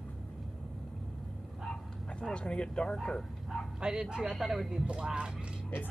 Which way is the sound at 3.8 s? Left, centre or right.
Centre.